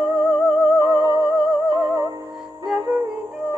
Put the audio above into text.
Never enough.